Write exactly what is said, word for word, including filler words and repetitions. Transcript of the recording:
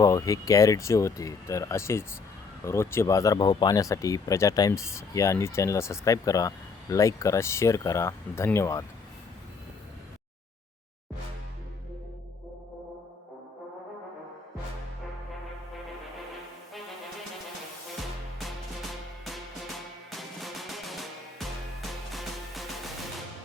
भाव हे कॅरेटचे होते. तर असेच रोजचे बाजारभाव पाहण्यासाठी प्रजा टाइम्स या न्यूज चॅनलला सबस्क्राईब करा, लाईक करा, शेअर करा. धन्यवाद.